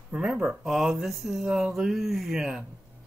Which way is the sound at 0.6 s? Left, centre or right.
Centre.